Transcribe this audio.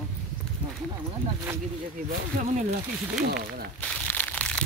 Oh, kana mga anak lang gid siya kibaw. Kaya mo ni lalaki siguro. Oh, kana.